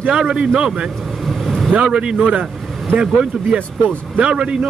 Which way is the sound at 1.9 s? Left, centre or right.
Right.